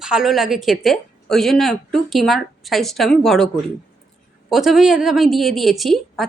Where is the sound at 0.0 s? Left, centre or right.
Centre.